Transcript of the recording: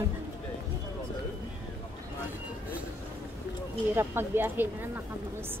Hirap magbiyahe na nakamask.